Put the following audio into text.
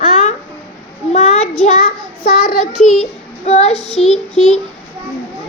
माझ्यासारखी कशीही.